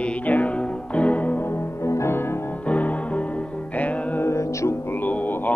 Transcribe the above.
Elcsukló.